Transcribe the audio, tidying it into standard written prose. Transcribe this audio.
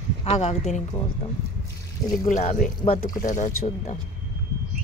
ఆగాగు దీనికి కోద్దాం. ఇది గులాబీ బతుకుతుందో చూద్దాం.